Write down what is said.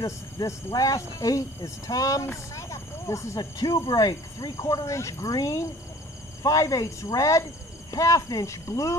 This last 8 is Tom's. This is a 2 break, 3/4 inch green, 5/8 red, 1/2 inch blue.